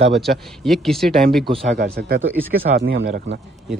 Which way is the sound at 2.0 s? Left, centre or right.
Right.